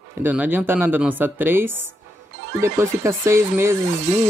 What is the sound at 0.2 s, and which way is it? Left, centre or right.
Speech, centre.